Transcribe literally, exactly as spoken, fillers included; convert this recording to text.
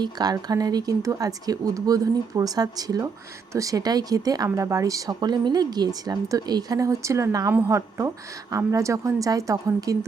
কারখানারই কিন্তু আজকে উদ্বোধনী প্রসাদ ছিল, তো সেটাই খেতে আমরা বাড়ির সকলে মিলে গিয়েছিলাম। তো এইখানে হচ্ছিল নামহট্ট। আমরা যখন যাই তখন কিন্তু।